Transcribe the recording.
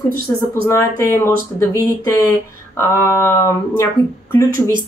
Които ще се запознаете, можете да видите някои ключови.